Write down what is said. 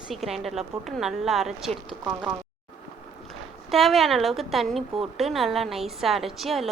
கிரைண்டரில் போட்டு நல்லா அரைச்சி எடுத்துக்கோங்க. தேவையான அளவுக்கு தண்ணி போட்டு நல்லா நைஸாக அரைச்சி அதில்.